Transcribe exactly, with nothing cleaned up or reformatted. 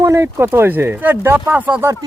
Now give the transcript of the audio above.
মানে কত হয়েছে? পাঁচ হাজার।